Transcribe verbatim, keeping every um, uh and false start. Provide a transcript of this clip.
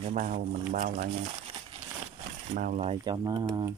Cái bao mình bao lại nha, bao lại cho nó.